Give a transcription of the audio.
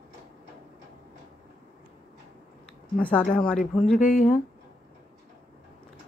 मसाले हमारी भुंज गई है।